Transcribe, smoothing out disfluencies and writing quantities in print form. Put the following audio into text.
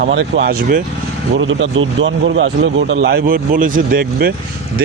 আমার একটু আসবে, গরু দুটা দুধ দোয়ান করবে। আসলে গরুটা লাইভ ওয়েট বলেছি, দেখবে।